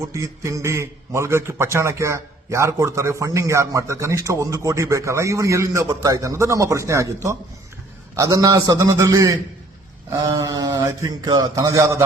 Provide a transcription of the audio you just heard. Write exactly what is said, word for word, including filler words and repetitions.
ಊಟಿ, ತಿಂಡಿ, ಮಲ್ಗಕ್ಕೆ, ಪಚನಕ್ಕೆ ಯಾರು ಕೊಡ್ತಾರೆ? ಫಂಡಿಂಗ್ ಯಾರು ಮಾಡ್ತಾರೆ? ಕನಿಷ್ಠ ಒಂದು ಕೋಟಿ ಬೇಕಲ್ಲ, ಇವನ್ ಎಲ್ಲಿಂದ ಬರ್ತಾ ಇದೆ ಅನ್ನೋದು ನಮ್ಮ ಪ್ರಶ್ನೆ ಆಗಿತ್ತು. ಅದನ್ನ ಸದನದಲ್ಲಿ I think ತನ್ನದೇ ಆದ.